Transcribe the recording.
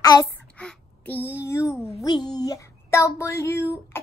S, T, U, V, W.